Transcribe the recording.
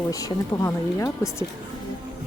Ще непоганої якості.